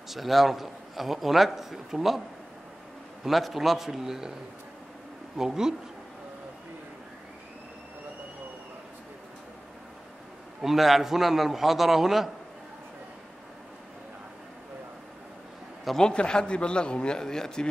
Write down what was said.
سلام. هناك طلاب، هناك طلاب في موجود؟ هم لا يعرفون أن المحاضرة هنا؟ طب ممكن حد يبلغهم يأتي.